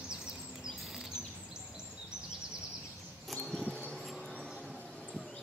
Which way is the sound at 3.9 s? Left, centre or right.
Centre.